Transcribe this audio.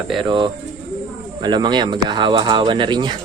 Pero malamang yan, maghahawa-hawa na rin yan.